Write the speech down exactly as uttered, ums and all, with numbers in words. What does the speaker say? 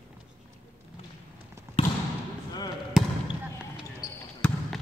Serve.